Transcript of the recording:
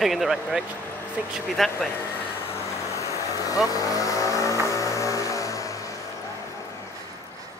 Going in the right direction. I think it should be that way. Well.